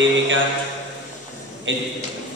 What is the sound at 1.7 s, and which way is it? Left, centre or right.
Speech, right.